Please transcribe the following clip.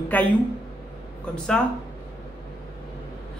Cailloux, comme ça.